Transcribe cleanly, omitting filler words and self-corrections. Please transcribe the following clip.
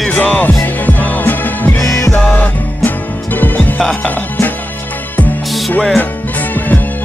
Off. I swear.